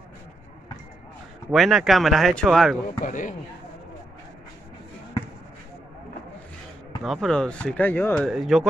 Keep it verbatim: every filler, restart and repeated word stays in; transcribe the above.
Buena cámara, has hecho algo. Todo parejo. No, pero sí cayó. Yo.